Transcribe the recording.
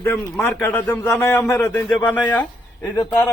মার্কাটা them জানাই আমরা দেন যে বানাইয়া এই যে তারা।